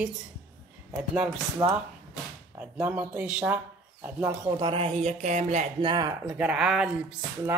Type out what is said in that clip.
عندنا البصله، عندنا مطيشه، عندنا الخضرة هي كاملة، عندنا القرعة، البصله.